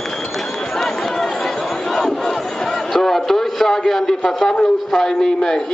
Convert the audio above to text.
Zur Durchsage an die Versammlungsteilnehmer.